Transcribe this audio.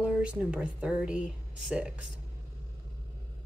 Number 36.